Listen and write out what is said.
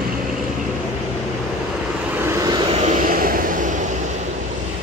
(no speech)